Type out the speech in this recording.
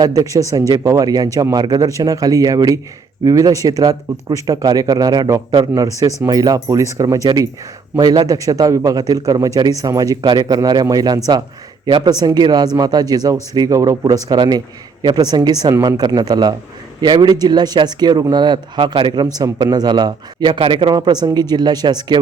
अध्यक्ष संजय पवार यांच्या मार्गदर्शनाखाली यावेळी विविध क्षेत्रात उत्कृष्ट कार्य करणाऱ्या डॉक्टर, नर्सेस, महिला पोलीस कर्मचारी, महिला दक्षता विभागातील कर्मचारी, सामाजिक कार्य करणाऱ्या महिलांचा याप्रसंगी राजमाता जिजाऊ श्री गौरव पुरस्काराने याप्रसंगी सन्मान करण्यात आला. यावेळी जिल्हा शासकीय रुग्णालयात हा कार्यक्रम संपन्न झाला. या कार्यक्रमाप्रसंगी जिल्हा शासकीय.